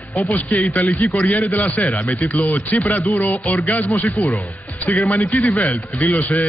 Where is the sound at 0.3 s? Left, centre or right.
Left.